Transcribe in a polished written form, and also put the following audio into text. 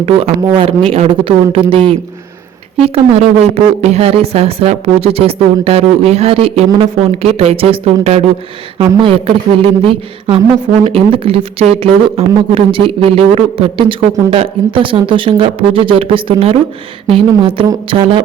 అమ్మవారిని అడుగుతూ ఉంటుంది. ఇక మరోవైపు విహారీ సహస్ర పూజ చేస్తూ ఉంటారు. విహారీ యమున ఫోన్కి ట్రై చేస్తూ ఉంటాడు. అమ్మ ఎక్కడికి వెళ్ళింది? అమ్మ ఫోన్ ఎందుకు లిఫ్ట్ చేయట్లేదు? అమ్మ గురించి వీళ్ళెవరూ పట్టించుకోకుండా ఇంత సంతోషంగా పూజ జరిపిస్తున్నారు. నేను మాత్రం చాలా